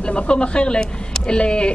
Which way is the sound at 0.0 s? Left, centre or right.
Left.